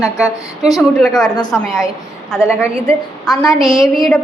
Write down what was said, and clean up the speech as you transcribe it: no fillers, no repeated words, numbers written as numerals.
Tuition കുട്ടികളൊക്കെ വരുന്ന സമയമായി. അതെല്ലാം കഴിഞ്ഞ് ഇത് അന്ന് ആ നേവിയുടെ.